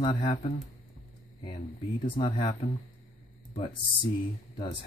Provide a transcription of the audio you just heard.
Not happen, and B does not happen, but C does.